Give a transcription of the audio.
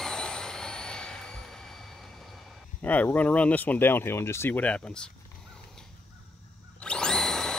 All right, we're going to run this one downhill and just see what happens.